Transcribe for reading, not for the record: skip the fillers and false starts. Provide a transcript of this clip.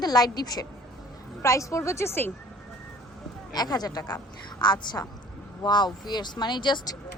Light deep shade, price পড়বে হচ্ছে same 1000 টাকা। আচ্ছা, ওয়াও ভিউয়ার্স, মানে জাস্ট।